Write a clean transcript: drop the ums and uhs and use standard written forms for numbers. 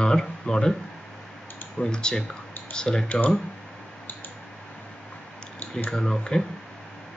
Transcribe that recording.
Our model. We'll check, select all, click on OK.